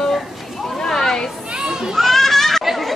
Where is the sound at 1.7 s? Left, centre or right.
Centre.